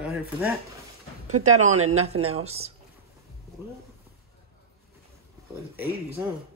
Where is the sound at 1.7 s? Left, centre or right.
Right.